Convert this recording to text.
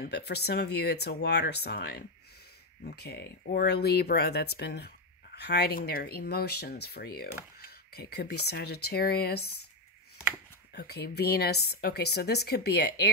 But for some of you, it's a water sign. Okay, or a Libra that's been hiding their emotions for you. Okay, could be Sagittarius. Okay, Venus. Okay, so this could be an